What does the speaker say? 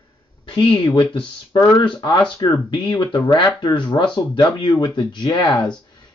P with the Spurs, Oscar B with the Raptors, Russell W with the Jazz.